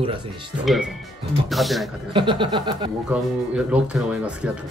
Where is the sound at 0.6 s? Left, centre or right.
Centre.